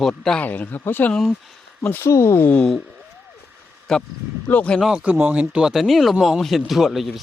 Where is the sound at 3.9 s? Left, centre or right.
Centre.